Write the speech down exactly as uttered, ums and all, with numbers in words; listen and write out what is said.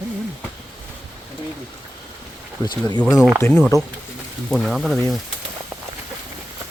പിടിച്ച് കയറി. ഇവിടെ നോ തെന്നു കേട്ടോ. ഓ, ഞാൻ തന്നെ ദൈവമേ.